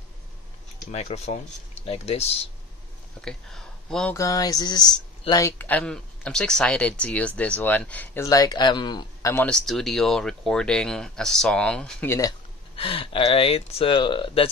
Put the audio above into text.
The microphone like this. Okay. Wow, guys, this is like I'm so excited to use this one. It's like I'm on a studio recording a song, you know. All right, so that's